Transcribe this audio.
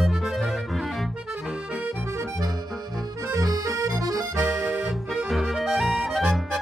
(no speech)